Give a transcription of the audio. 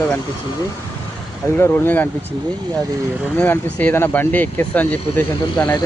కనిపించింది. అది కూడా రోడ్డు మీద కనిపించింది. అది రోడ్డు మీద కనిపిస్తే ఏదైనా బండి ఎక్కేస్తా అని చెప్పి ఉద్దేశంతో దాని అయితే.